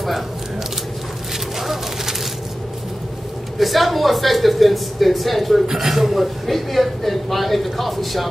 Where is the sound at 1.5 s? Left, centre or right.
Centre.